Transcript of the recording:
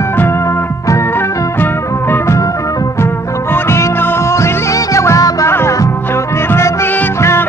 ቡኒቱ እሊ ጀዋባ ሾክነቲ።